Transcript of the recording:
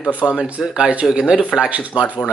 Performance കാഴ്ചവെക്കുന്ന ഒരു flagship smart phone.